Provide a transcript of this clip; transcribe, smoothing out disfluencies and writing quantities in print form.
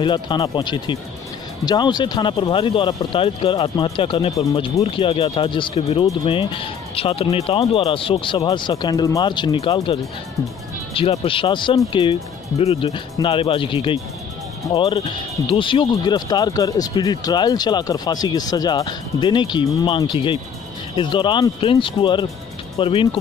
महिला थाना पहुंची थी, जहां उसे थाना प्रभारी द्वारा प्रताड़ित कर आत्महत्या करने पर मजबूर किया गया था, जिसके विरोध में छात्र नेताओं द्वारा शोक सभा सह कैंडल मार्च निकालकर जिला प्रशासन के विरुद्ध नारेबाजी की गई और दोषियों को गिरफ्तार कर स्पीडी ट्रायल चलाकर फांसी की सजा देने की मांग की गई। इस दौरान प्रिंस कुंवर, प्रवीण।